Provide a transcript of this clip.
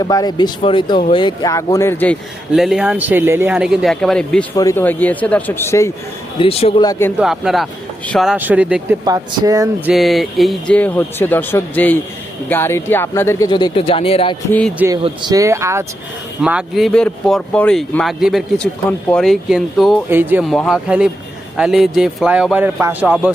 একেবারে বিস্ফোরিত হয়ে আগুনের যেই লেলিহান, সেই লেলিহানে কিন্তু একেবারে বিস্ফোরিত হয়ে গিয়েছে। দর্শক, সেই দৃশ্যগুলা কিন্তু আপনারা সরাসরি দেখতে পাচ্ছেন যে এই যে হচ্ছে দর্শক যেই গাড়িটি, আপনাদেরকে যদি একটু জানিয়ে রাখি যে হচ্ছে আজ মাগরিবের পরপরই, মাগরিবের কিছুক্ষণ পরেই কিন্তু এই যে মহাখালী আলী যে ফ্লাইওভারের পাশে।